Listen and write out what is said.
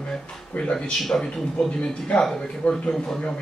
Quella che citavi tu, un po' dimenticate, perché poi il tuo è un cognome.